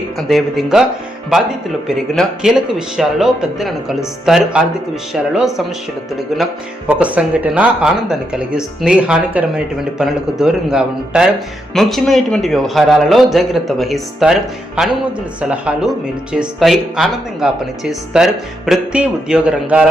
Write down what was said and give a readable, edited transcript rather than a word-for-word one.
అదేవిధంగా బాధ్యతలు పెరిగిన కీలక విషయాలలో పెద్దలను కలుస్తారు. ఆర్థిక విషయాలలో సమస్యలు తొలగిన ఒక సంఘటన ఆనందాన్ని కలిగిస్తుంది. హానికరమైనటువంటి పనులకు దూరంగా ఉంటారు. ముఖ్యమైనటువంటి వ్యవహారాలలో జాగ్రత్త వహిస్తారు. అనుమోదుల సలహాలు మేలు చేస్తాయి. ఆనందంగా పనిచేస్తారు. వృత్తి ఉద్యోగ రంగాల.